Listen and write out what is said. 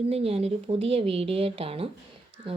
ഇന്ന് ഞാനൊരു പുതിയ വീഡിയോ ആയിട്ടാണ്.